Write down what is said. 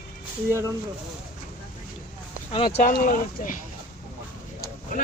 700 అన్న ఛానల్ వచ్చాను.